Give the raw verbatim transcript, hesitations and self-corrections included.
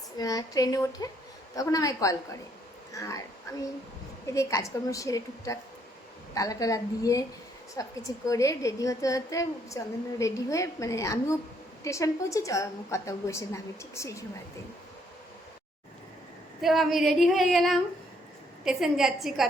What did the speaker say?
ট্রেনে ওঠে তখন আমায় কল করে। আর আমি এদিকে কাজকর্ম সেরে টুকটাক তালা টালা দিয়ে সব কিছু করে রেডি হতে হতে চন্দন রেডি হয়ে, মানে আমিও স্টেশন পৌঁছে কত বসে নামি ঠিক সেই সময়তেই। তো আমি রেডি হয়ে গেলাম, স্টেশন যাচ্ছি।